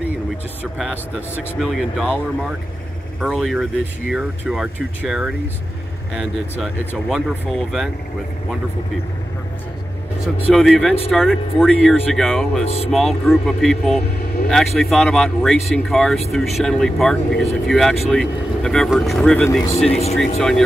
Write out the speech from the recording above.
And we just surpassed the $6 million mark earlier this year to our two charities. And it's a wonderful event with wonderful people. So the event started 40 years ago. A small group of people actually thought about racing cars through Schenley Park, because if you actually have ever driven these city streets on your